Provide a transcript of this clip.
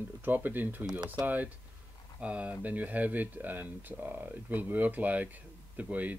Drop it into your site, then you have it, and it will work like the way